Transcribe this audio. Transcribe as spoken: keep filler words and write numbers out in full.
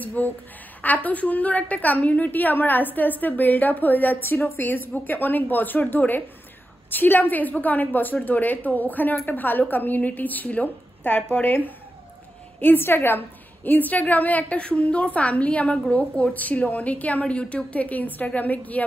Facebook এত সুন্দর একটা কমিউনিটি আমার আস্তে আস্তে বিল্ড আপ হয়ে যাচ্ছিল ফেসবুকে। অনেক বছর ধরে ছিলাম ফেসবুকে, অনেক বছর ধরে, তো ওখানেও একটা ভালো কমিউনিটি ছিল। তারপরে ইনস্টাগ্রাম, ইনস্টাগ্রামে একটা সুন্দর ফ্যামিলি আমার গ্রো করছিল। অনেকে আমার ইউটিউব থেকে ইনস্টাগ্রামে গিয়ে।